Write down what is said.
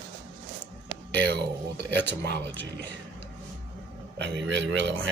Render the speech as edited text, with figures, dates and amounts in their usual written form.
L, the etymology. I mean, really, really don't.